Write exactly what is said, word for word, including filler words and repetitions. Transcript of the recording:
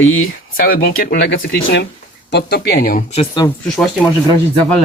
I cały bunkier ulega cyklicznym podtopieniom, przez co w przyszłości może grozić zawalenie.